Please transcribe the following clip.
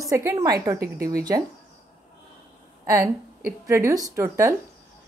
Second mitotic division and it produces total.